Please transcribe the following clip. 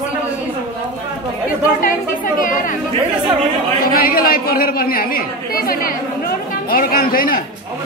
त्यत्रो टाइम दिइसक्यो यार हामीले। तपाईँकै लागि पर्खेर बस्ने हामी, त्यही भने हाम्रो अरू काम अरू काम छैन।